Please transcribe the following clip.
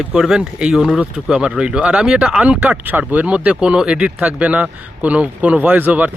করবেন, এই অনুরোধটুকু আমার রইল। আর আমি এটা আনকাট ছাড়বো, এর মধ্যে কোনো এডিট থাকবে না, কোনো ভয়েস ওভার।